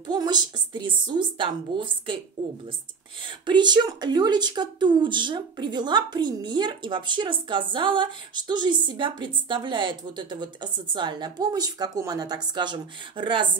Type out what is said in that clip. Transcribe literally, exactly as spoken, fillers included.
Помощь СТРИСУС Тамбовской области. Причем Лёлечка тут же привела пример и вообще рассказала, что же из себя представляет вот эта вот социальная помощь, в каком она, так скажем, размере.